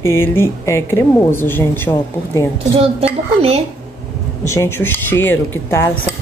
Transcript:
Ele é cremoso, gente, ó, por dentro. Tô até pra comer. Gente, o cheiro que tá essa